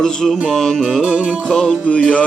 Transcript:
Arzumanın kaldı.